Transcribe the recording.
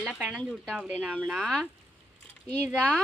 நல்லா பிணைஞ்சு விட்டோம் அப்படின்னம்னா இதுதான்.